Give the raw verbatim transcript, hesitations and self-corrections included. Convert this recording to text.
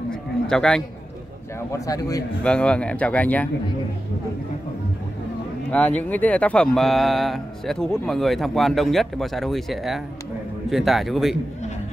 Chào các anh. Chào Bonsai Đức Huy. Vâng vâng, em chào các anh nhé. Và những cái tác phẩm sẽ thu hút mọi người tham quan đông nhất thì Bonsai Đức Huy sẽ truyền tải cho quý vị.